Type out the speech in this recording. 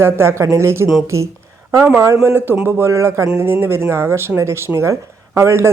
ആ കണ്ണിലേക്ക് നോക്കി. ആ വാൾമുന തുമ്പ് പോലുള്ള കണ്ണിൽ നിന്ന് വരുന്ന ആകർഷണ രശ്മികൾ അവളുടെ